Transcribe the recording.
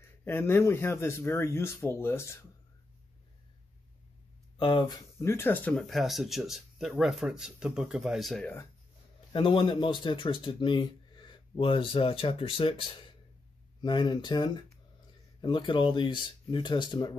And then we have this very useful list of New Testament passages that reference the book of Isaiah. And the one that most interested me was chapter 6, 9 and 10. And look at all these New Testament